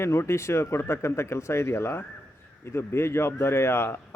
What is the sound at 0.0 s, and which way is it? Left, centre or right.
Speech, left.